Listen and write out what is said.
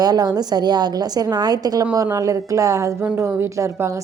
வேலை வந்து சரியாகலை. சரி, ஞாயிற்றுக்கிழமை ஒரு நாள் இருக்குல்ல, ஹஸ்பண்டும் வீட்டில் இருப்பாங்க.